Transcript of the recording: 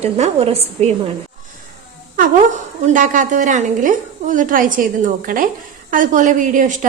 പറ്റുന്ന ഒരു റെസിപ്പിയുമാണ്. അപ്പോൾ ഉണ്ടാക്കാത്തവരാണെങ്കിൽ ഒന്ന് ട്രൈ ചെയ്ത് നോക്കണേ. അതുപോലെ വീഡിയോ.